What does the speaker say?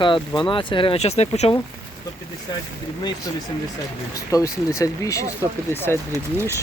12 гривень. А часник по чому? 150 дрібний, 180 більший. 180 більший, 150 дрібніший.